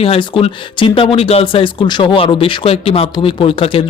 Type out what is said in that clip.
High school, Chintamani girls high school সহ আরও বেশ কয়েকটি মাধ্যমিক পরীক্ষা কেন্দ্র।